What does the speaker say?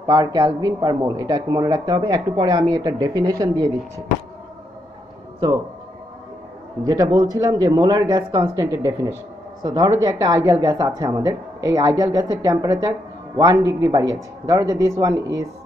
Per Kelvin per mole. এটা একটু মনে রাখতে হবে, একটু পরে আমি এটা ডেফিনেশন দিয়ে দিচ্ছি। সো যেটা বলছিলাম যে মোলার গ্যাস কনস্ট্যান্টের ডেফিনেশন। সো ধরো যে একটা আইডিয়াল গ্যাস আছে আমাদের, এই আইডিয়াল গ্যাসের টেম্পারেচার 1 ডিগ্রি বাড়িয়েছে। ধরো যে this one is